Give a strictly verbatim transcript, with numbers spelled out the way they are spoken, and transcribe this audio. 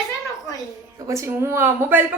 તો પછી હું આ મોબાઈલ.